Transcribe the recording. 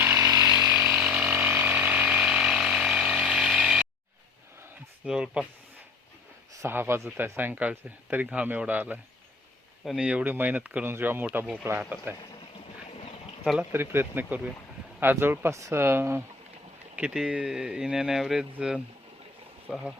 जवळपास 6 वाजत आहे सायंकाळचे, तरी घाम एवढा आला आहे आणि एवढी मेहनत करून जेव्हा मोठा भोपळा हातात आहे. चला तरी प्रयत्न करूया. आज जवळपास किती in an average 6.